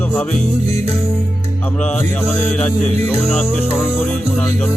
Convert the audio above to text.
ভাবেই আমরা আমাদের এই রাজ্যে রবীন্দ্রনাথকে স্মরণ করি, ওনার জন্ম।